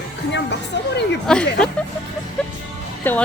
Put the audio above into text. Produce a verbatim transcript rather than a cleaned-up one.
그냥 막 써버리는 게 문제야. 제가.